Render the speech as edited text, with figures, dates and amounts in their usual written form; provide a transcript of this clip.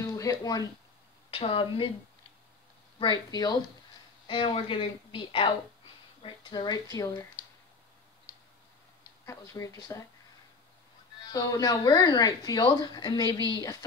Hit one to mid right field, and we're going to be out right to the right fielder. That was weird to say. So now we're in right field, and maybe a